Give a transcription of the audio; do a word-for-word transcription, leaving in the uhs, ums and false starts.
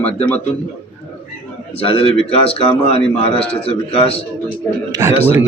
माध्यमातून झालेले विकास कामं आणि महाराष्ट्राचा विकास या.